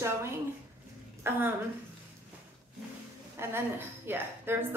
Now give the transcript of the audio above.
Showing. And then, yeah, there's the